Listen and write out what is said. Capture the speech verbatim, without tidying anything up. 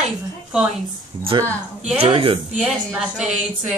Points. Very, Ah, Yes, very good. Yeah, Yes, but sure. uh, it's. Uh,